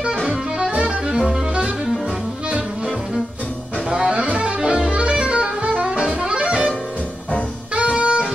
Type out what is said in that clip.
(no speech)